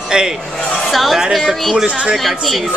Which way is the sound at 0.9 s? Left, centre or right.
Centre.